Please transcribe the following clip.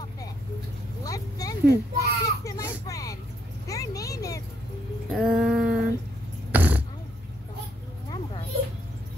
Let's send this package to my friend. Their name is. Remember.